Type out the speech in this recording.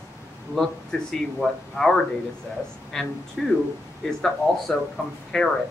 Look to see what our data says, and two is to also compare it.